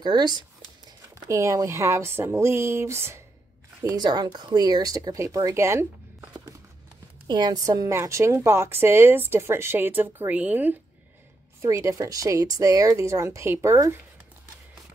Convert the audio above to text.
And we have some leaves. These are on clear sticker paper again. And some matching boxes, different shades of green. 3 different shades there. These are on paper.